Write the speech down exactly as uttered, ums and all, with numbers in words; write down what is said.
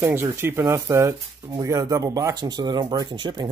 Things are cheap enough that we got to double box them so they don't break in shipping.